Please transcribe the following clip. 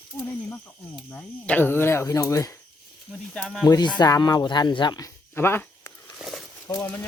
โอ้ ในนี้มันก็ออกได้ เจอแล้วพี่น้องเอ้ย มื้อที่สามมา มื้อที่สามมาบ่ทันซ้ำ เอาปะ เพราะว่ามัน